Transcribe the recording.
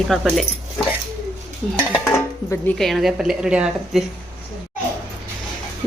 ಕಾಳು ಪಲ್ಯ, ಬದ್ನಿಕಾಯಿ ಎಣ್ಣೆಗಾಯಿ ಪಲ್ಯ ರೆಡಿ ಆಗತ್ತೈತಿ.